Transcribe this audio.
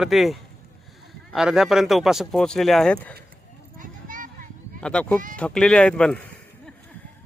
वरती अर्ध्यापर्यंत उपासक पोहोचलेले आहेत. आता खूप थकलेले आहेत पण.